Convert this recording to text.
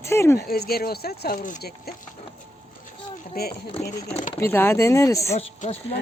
Yeter mi? Özger olsa savrulacaktı. Geri gel. Bir daha deneriz. Kaç.